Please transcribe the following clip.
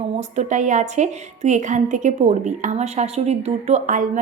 সমস্তটাই আছে, তুই এখান থেকে পরবি। আমার শাশুড়ি দুটো আলমারি।